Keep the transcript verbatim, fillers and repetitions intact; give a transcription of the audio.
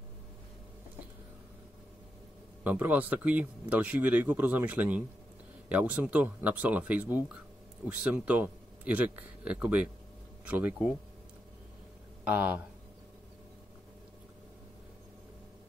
Mám pro vás takový další videjko pro zamyšlení. Já už jsem to napsal na Facebook, už jsem to i řekl jakoby člověku a